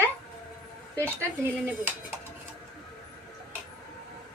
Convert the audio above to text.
পেস্টটা ঢেলে নেব।